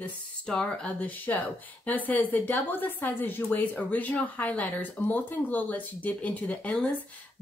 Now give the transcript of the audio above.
The star of the show. Now it says the double the size of Jouer's original highlighters, Molten Glow lets you dip into the endless